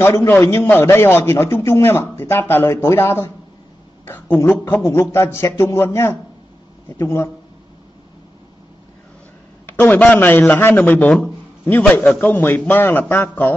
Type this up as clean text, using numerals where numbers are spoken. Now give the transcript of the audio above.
Nói đúng rồi, nhưng mà ở đây họ chỉ nói chung chung em ạ, thì ta trả lời tối đa thôi. Cùng lúc không cùng lúc ta xét chung luôn nhá. Xét chung luôn. Câu 13 này là 2N14. Như vậy ở câu 13 là ta có.